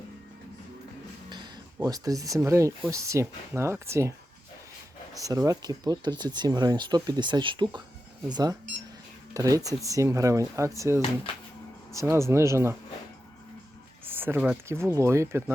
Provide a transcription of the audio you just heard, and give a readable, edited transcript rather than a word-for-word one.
Ось 37 гривень. Ось ці на акції. Серветки по 37 гривень. 150 штук за 37 гривень. Акція, ціна знижена. Серветки вологі. 15.